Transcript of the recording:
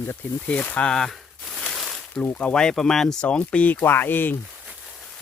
กระถินเทพา ปลูกเอาไว้ประมาณ 2 ปีกว่าเอง